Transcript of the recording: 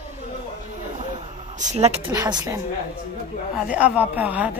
سلكت الحاصلين. هذه à vapeur هذه.